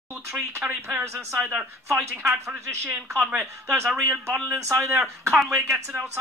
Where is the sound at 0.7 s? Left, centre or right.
Right.